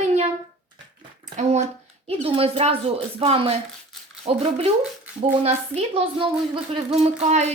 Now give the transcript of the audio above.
От. І думаю, зразу з вами оброблю, бо у нас світло знову вимикають.